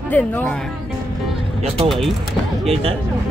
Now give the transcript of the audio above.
ってんの。やった方がいい？やりたい？